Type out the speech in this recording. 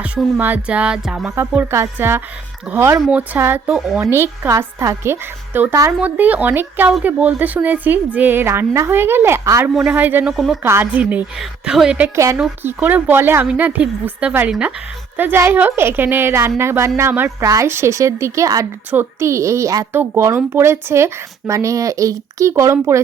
বাসন মাজা, জামা কাপড় কাচা, ঘর মোছা, তো অনেক কাজ থাকে। তো তার মধ্যেই অনেক কাউকে বলতে শুনেছি যে রান্না হয়ে গেলে আর মনে হয় যেন কোনো কাজই নেই। তো এটা কেন কি করে বলে আমি না ঠিক বুঝতে পারি না। তো যাই হোক, এখানে রান্না বান্না আমার প্রায় শেষের দিকে। আর সত্যি এই এত গরম পড়েছে, মানে এই কি গরম পড়েছে।